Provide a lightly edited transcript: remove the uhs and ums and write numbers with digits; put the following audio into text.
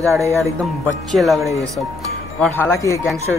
जा रहे हैं यार, एकदम बच्चे लग रहे हैं ये सब। और हालांकि ये गैंगस्टर।